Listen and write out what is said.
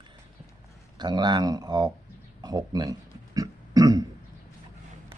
ข้างล่างออก61